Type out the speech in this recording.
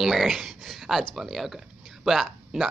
That's funny, okay. But no.